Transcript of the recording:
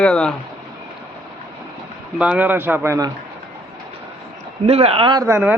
కదా బంగారం షాప్ అయినా నువ్వు ఆడదానివా?